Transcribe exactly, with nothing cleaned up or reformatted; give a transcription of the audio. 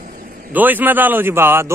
दो इसमें डालो जी बाबा।